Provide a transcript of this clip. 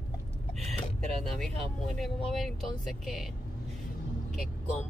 Pero nada, mis amores, vamos a ver entonces qué compro.